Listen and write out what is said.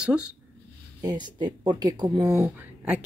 Porque como aquí